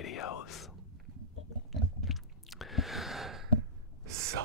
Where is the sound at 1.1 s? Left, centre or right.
Right.